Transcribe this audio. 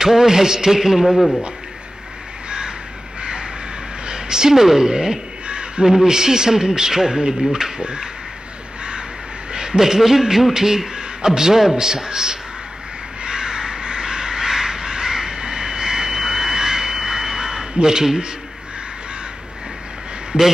Toy has taken him over. Similarly, when we see something extraordinarily beautiful, that very beauty absorbs us. That is, there